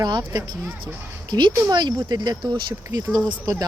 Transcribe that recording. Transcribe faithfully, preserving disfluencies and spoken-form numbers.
Трав та квітів. Квіти мають бути для того, щоб квітло господарство.